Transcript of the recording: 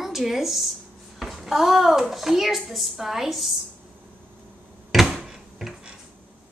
Oranges. Oh, here's the spice.